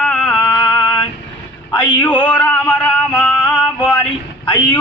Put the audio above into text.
అయ్యో రామ రామ బాలి అయ్యో.